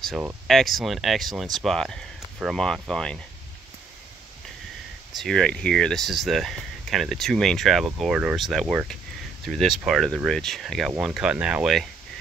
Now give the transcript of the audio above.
So excellent, excellent spot for a mock vine. See right here, this is the kind of the two main travel corridors that work through this part of the ridge. I got one cutting that way.